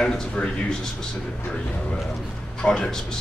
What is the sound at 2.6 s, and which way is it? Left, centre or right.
Speech, centre.